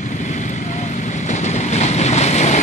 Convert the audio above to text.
(no speech)